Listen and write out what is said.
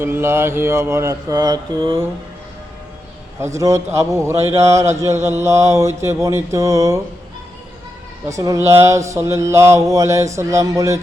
আল্লাহি ওয়া বারাকাতুহু। হযরত আবু হুরাইরা রাদিয়াল্লাহু হইতে বর্ণিত, রাসূলুল্লাহ সাল্লাল্লাহু আলাইহি সাল্লাম বলে।